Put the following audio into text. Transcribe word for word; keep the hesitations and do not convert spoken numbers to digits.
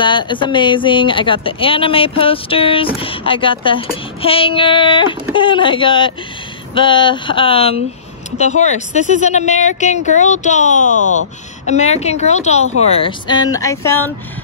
That is amazing. I got the anime posters, I got the hanger, and I got the um, the horse. This is an American Girl doll. American Girl doll horse. And I found